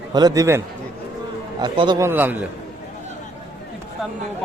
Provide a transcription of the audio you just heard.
হলে দিবেন। আর কত পর্যন্ত দাম দিলেন? 53।